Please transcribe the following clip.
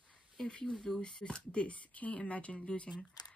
If you lose this, can you imagine losing?